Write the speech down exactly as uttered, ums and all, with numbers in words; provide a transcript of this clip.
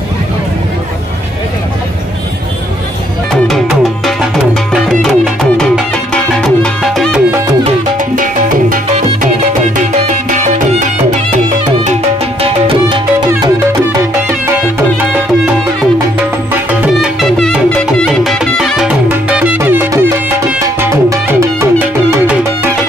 (no speech)